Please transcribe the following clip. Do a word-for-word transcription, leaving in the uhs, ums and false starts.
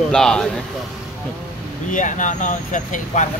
Là này. Bia nó nó sẽ thấy quan.